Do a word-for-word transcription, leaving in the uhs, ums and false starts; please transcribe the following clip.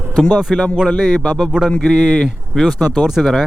ತುಂಬ ಫಿಲಮ್ಗಳಲ್ಲಿ ಬಾಬಾ ಬುಡನ್ಗಿರಿ ವ್ಯೂಸ್ನ ತೋರಿಸಿದ್ದಾರೆ.